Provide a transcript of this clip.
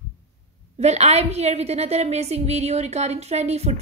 Well, I am here with another amazing video regarding trendy foot.